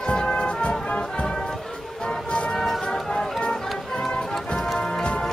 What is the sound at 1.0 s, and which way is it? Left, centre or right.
Music, left.